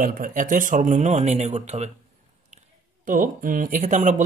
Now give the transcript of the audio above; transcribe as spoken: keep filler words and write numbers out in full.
Alpha, এত এর সর্বনিম্ন মান নির্ণয় করতে হবে। তো এক্ষেত্রে আমরা।